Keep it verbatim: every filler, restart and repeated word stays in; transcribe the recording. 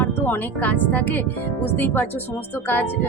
তো অনেক কাজ থাকে, বুঝতেই পারছো, সমস্ত কাজ।